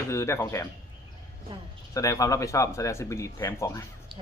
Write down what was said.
คือได้ของแถม ค่ะ แสดงความรับผิดชอบแสดงสปิริตแถมของให้